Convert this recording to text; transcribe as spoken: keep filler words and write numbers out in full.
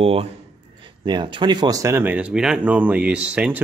Now, twenty-four centimeters, we don't normally use centimeters.